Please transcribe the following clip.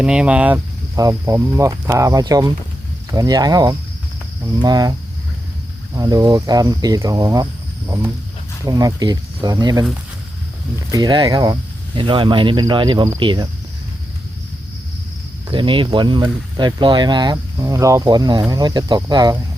นี้มาผมพามาชมสวนยางครับผม มาดูการกรีดของผมครับ ผมเพิ่งมากรีดสวนนี้เป็น ปีแรกครับผมนี่รอยใหม่นี่เป็นรอยที่ผมกรีดครับ คืนนี้ฝนมันปล่อยๆมาครับรอฝนหน่อยไม่รู้จะตกเปล่า